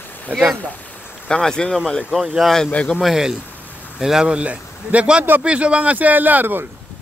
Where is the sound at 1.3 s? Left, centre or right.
Centre.